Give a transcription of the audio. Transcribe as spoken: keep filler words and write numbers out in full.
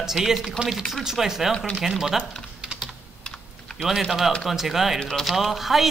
JSP community 이를 추가했어요. 그럼 걔는 뭐다? 요 안에다가 어떤 제가 예를 들어서 hi.